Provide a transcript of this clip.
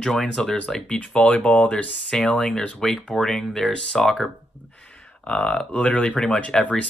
Join. So there's like beach volleyball, there's sailing, there's wakeboarding, there's soccer, literally pretty much every